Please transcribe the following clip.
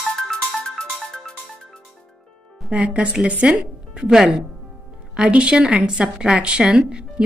Abacus lesson 12. Addition and subtraction.